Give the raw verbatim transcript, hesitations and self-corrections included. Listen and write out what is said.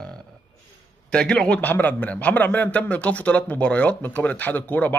تأجيل عقوبه محمد عبد المنعم. محمد عبد المنعم تم ايقافه ثلاث مباريات من قبل اتحاد الكورة.